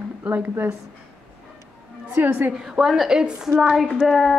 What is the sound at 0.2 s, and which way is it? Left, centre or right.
Speech, right.